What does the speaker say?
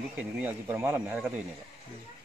ꯈꯦꯟꯒꯅꯨ ꯌꯥꯎꯁꯤ ꯕꯔꯃꯥ ꯂꯝꯅꯤ ꯍꯥꯏꯔꯛꯀꯗꯣꯏꯅꯦꯕ꯫